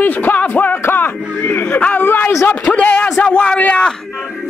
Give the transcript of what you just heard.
Witchcraft worker. I rise up today as a warrior.